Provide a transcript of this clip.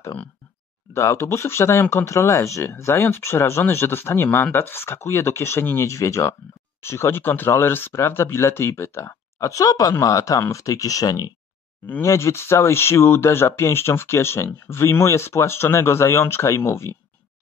Do autobusu wsiadają kontrolerzy. Zając przerażony, że dostanie mandat, wskakuje do kieszeni niedźwiedzia. Przychodzi kontroler, sprawdza bilety i pyta. A co pan ma tam w tej kieszeni? Niedźwiedź z całej siły uderza pięścią w kieszeń, wyjmuje spłaszczonego zajączka i mówi.